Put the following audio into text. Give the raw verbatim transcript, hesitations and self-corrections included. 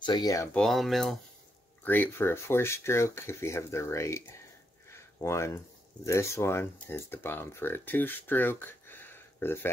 So yeah, ball mill, great for a four stroke if you have the right one. This one is the bomb for a two stroke, for the fact.